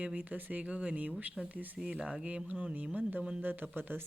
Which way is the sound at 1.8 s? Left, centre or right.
Right.